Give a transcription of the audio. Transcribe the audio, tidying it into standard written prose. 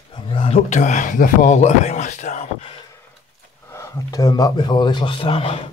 I'm right up to the fall that I've been last time. I turned back before this last time.